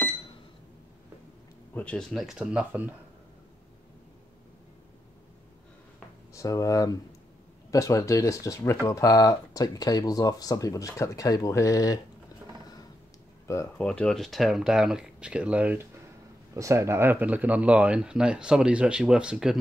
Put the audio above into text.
which is next to nothing. So best way to do this, just rip them apart, take the cables off. Some people just cut the cable here, but what I do, I just tear them down, I just get a load. But saying that, I have been looking online. Now, some of these are actually worth some good